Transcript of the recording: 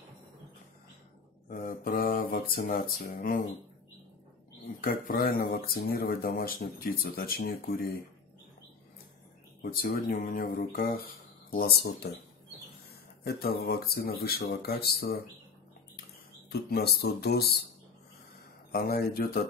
Про вакцинацию. Ну, как правильно вакцинировать домашнюю птицу, точнее курей. Вот сегодня у меня в руках Ласота. Это вакцина высшего качества. Тут на 100 доз. Она идет от